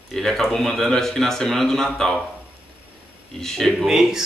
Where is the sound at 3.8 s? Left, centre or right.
Centre.